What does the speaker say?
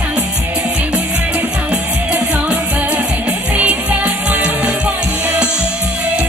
ไม่ง่ายๆนะคะจะขอเบอร์ให้รีบเดินมาบ่อยๆ